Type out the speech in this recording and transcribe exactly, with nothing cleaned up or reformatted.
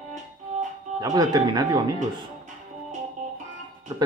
Ya vamos a terminar, digo, amigos.